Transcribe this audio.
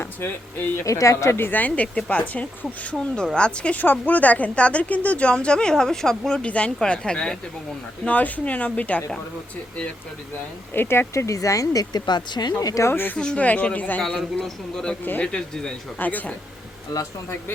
হচ্ছে এই একটা। এটা একটা ডিজাইন দেখতে পাচ্ছেন, খুব সুন্দর। আজকে সবগুলো দেখেন, তাদের কিন্তু জমজমে এভাবে সবগুলো ডিজাইন করা থাকবে। প্যান্ট এবং ওড়না, ঠিক আছে? 999 টাকা। এরপরে হচ্ছে এই একটা ডিজাইন। এটা একটা ডিজাইন দেখতে পাচ্ছেন, এটাও সুন্দর একটা ডিজাইন। কালারগুলো সুন্দর, একদম লেটেস্ট ডিজাইন সব, ঠিক আছে? লাস্ট ওয়ান থাকবে।